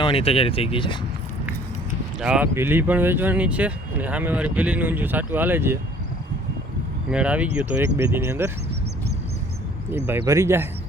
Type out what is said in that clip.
જવાની તૈયારી થઈ ગઈ છે. આ ભીલી પણ વેચવાની છે અને સામે વાળી ભીલીનું જો સાટું હાલે છે. મેળ આવી ગયો તો એક બે દીની અંદર એ ભાઈ ભરી જાય.